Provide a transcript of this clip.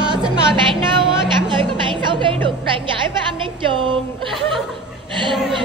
Xin mời bạn nêu cảm nghĩ của bạn sau khi được đoạt giải với anh Đan Trường.